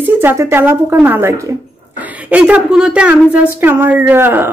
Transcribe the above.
যাতে তেলাপোকা না লাগে। এই ধাপগুলোতে আমি জাস্ট আমার